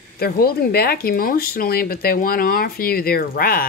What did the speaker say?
They're holding back emotionally, but they want to offer you their ride.